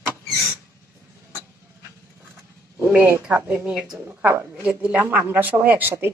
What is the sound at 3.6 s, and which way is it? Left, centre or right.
Speech, centre.